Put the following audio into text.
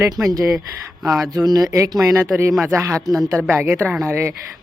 म्हणजे अजून एक महिना तरी माझा हात नंतर बॅगेत राहणार आहे.